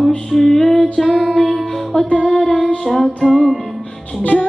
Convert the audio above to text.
时而降临，我的胆小透明，乘着。